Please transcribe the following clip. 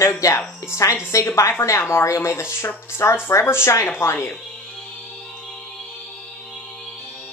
No doubt. It's time to say goodbye for now, Mario. May the stars forever shine upon you.